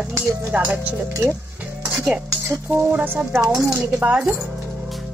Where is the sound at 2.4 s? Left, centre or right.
Right.